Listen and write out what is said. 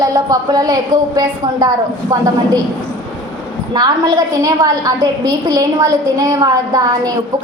పప్పులలో ఎక్కువ ఉప్పు వేసుకుంటారు కొంతమంది. నార్మల్గా తినే వాళ్ళు అంటే బీపీ లేని వాళ్ళు తినే దాని ఉప్పు.